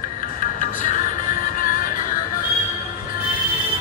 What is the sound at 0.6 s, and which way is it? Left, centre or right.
Music, left.